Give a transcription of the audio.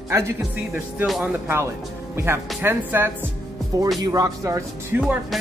As you can see, they're still on the pallet. We have 10 sets for you rock stars. 2 are